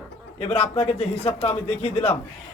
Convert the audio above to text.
এবার আপনাকে যে হিসাবটা আমি দেখিয়ে দিলাম।